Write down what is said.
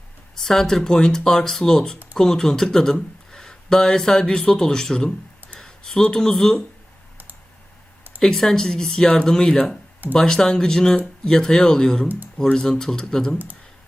Center Point Arc Slot komutunu tıkladım. Dairesel bir slot oluşturdum. Slotumuzu eksen çizgisi yardımıyla başlangıcını yataya alıyorum. Horizontal tıkladım.